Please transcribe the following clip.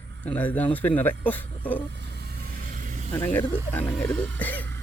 ഇതാണ് സ്പിന്നറെ. ഓ ഓ, അനങ്ങരുത് അനങ്ങരുത്.